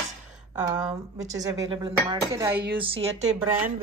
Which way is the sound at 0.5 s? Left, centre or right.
Centre.